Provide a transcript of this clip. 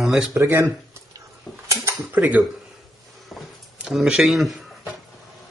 On this, but again, pretty good. And the machine,